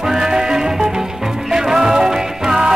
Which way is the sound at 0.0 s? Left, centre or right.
Right.